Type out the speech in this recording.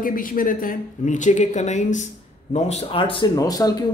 के बीच में रहता है। नीचे के कनाइन्स 8 से 9 साल की।